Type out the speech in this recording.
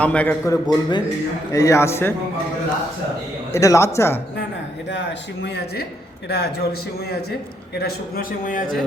নাম এক এক করে বলবে। এই যে আসছে, এটা লাচ্চা? না না, এটা সিমই আছে, এটা জল সিমই আছে, এটা শুকনো সিমই আছে।